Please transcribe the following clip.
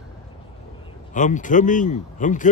I'm coming. I'm coming.